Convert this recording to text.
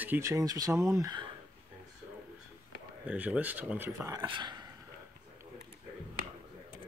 Keychains for someone. There's your list, 1 through 5.